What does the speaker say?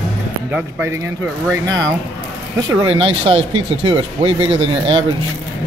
Doug's biting into it right now. This is a really nice sized pizza too. It's way bigger than your average.